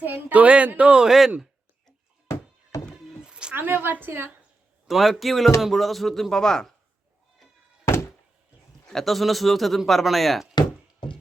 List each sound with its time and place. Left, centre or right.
0.0 s speech: right
1.0 s speech: centre
3.2 s a sound: centre
3.5 s a woman's voice: right
4.9 s speech: centre
8.9 s speech: centre